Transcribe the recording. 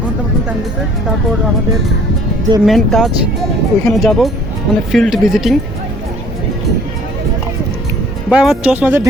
ঘন্টা মতন টাইম দিছে। তারপর আমাদের যে মেন কাজ ওইখানে যাব, মানে ফিল্ড ভিজিটিং। ভাই, আমার চশমা যে।